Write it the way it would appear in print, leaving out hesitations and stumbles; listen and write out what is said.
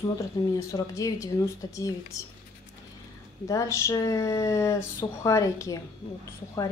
Смотрят на меня 49,99. Дальше сухарики. Вот сухарики.